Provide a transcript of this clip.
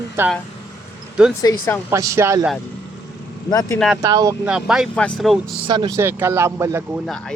Doon sa isang pasyalan na tinatawag na Bypass Road, San Jose, Calamba, Laguna.